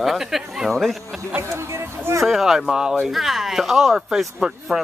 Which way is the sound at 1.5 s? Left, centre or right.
Right.